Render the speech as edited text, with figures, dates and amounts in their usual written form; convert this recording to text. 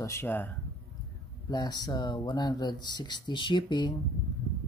Siya. Plus 160 shipping.